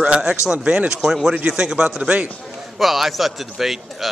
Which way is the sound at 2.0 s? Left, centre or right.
Right.